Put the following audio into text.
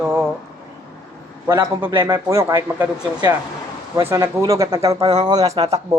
So, wala pong problema po yun kahit magkadugsong siya. Once na naghulog at nagkaroon pa ng oras, natakbo.